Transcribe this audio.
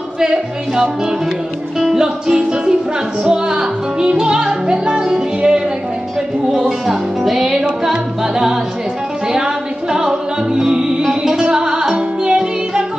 Pepe y Napoleón, los Chichos y François, igual que la vidriera irrespetuosa de los cambalaches se ha mezclado la vida y herida.